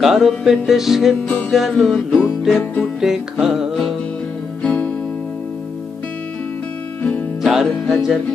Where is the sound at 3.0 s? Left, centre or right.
Centre.